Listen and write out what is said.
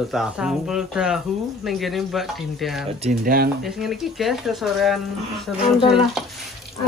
Tahu. Sambel tahu ning kene Mbak Dindang. Mbak Dindang. Wis ngene iki, guys, kesorean seru. Adalah.